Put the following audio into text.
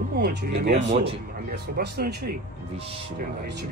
Um monte. Ligou um monte. Ameaçou bastante aí. Vixe, Maria.